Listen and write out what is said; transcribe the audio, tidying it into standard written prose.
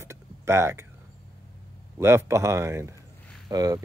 Back, left behind.